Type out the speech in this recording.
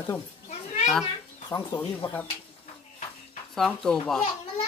ทุ่ม ฮะ สองตัวมีบ่ครับ สองตัวบ่